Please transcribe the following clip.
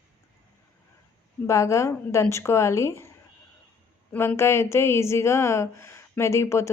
బాగా దంచుకోవాలి. వంకాయ అయితే ఈజీగా మెదిగిపోతుంది.